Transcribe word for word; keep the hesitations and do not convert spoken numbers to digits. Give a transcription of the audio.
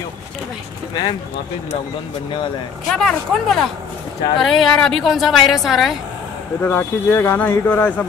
चल bye. Ma'am वहाँ पे लॉकडाउन बनने वाला है। क्या बात, कौन बोला? चार। अरे यार अभी कौन सा वायरस आ रहा है? इधर राखी जी गाना हिट हो रहा है सब।